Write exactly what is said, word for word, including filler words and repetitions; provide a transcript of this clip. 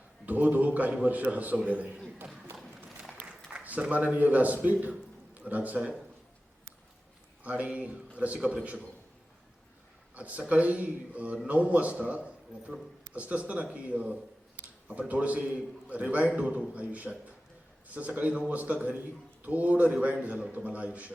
धो धो काही वर्ष हसवलेलं आहे. सन्माननीय व्यासपीठ, राजसाहेब आणि रसिक प्रेक्षक हो. आज सकाळी अ, नऊ वाजता आपलं असतं असतं ना की अ, आपण थोडेसे रिवाइंड होतो आयुष्यात. तसं सकाळी नऊ वाजता घरी थोडं रिवाइंड झालं होतं मला आयुष्य.